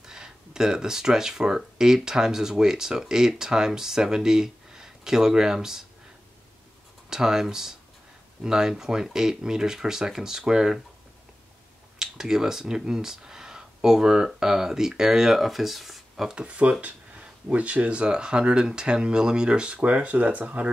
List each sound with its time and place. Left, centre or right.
0.0 s speech: centre
7.1 s speech: centre
12.0 s speech: centre
16.3 s speech: right